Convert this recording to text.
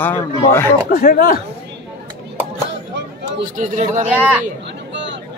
कुश्ती रेट।